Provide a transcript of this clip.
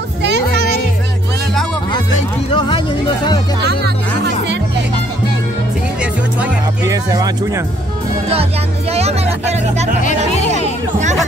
Usted sabe distinguir. El agua, 22 años y no sabe qué tener. Sí, 18 años. A pie se van, chuña. Yo ya me lo quiero quitar. Es virgen.